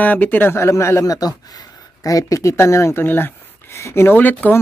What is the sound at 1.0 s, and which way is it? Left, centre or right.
Speech, left.